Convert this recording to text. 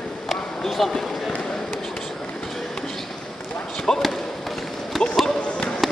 Do something. Hop. Hop, hop.